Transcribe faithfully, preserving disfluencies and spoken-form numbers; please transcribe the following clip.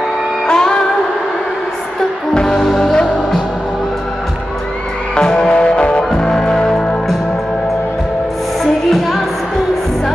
¿Hasta cuándo seguirás pensando?